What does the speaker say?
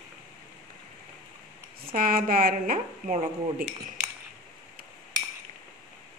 സാധാരണ മുളക് പൊടി.